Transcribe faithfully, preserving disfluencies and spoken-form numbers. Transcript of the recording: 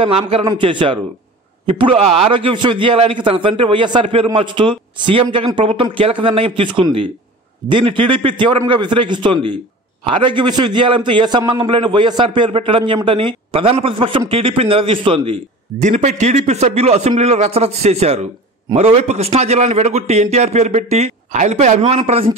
నామకరణం చేశారు. ఇప్పుడు ఆ ఆరోగ్య విశ్వవిద్యాలయానికి తన తండ్రి వైఎస్ఆర్ పేరు మార్చుతూ సీఎం జగన్ ప్రభుత్వం కీలక నిర్ణయం తీసుకుంది. దీన్ని టీడీపీ తీవ్రంగా వ్యతిరేకిస్తోంది. ఆరోగ్య విశ్వవిద్యాలయంతో ఏ సంబంధం లేని వైఎస్ఆర్ పేరు పెట్టడం ఏమిటని ప్రధాన ప్రతిపక్షం టీడీపీ నిలదీస్తోంది. దీనిపై టీడీపీ సభ్యులు అసెంబ్లీలో రచ్చరచ్చ చేశారు. మరోవైపు కృష్ణా జిల్లాను విడగొట్టి ఎన్టీఆర్ పేరు పెట్టి ఆయనపై అభిమానం ప్రదర్శించారు.